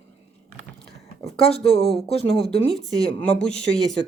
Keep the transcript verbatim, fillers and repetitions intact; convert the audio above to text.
В кожного, у кожного в домівці, мабуть, що є.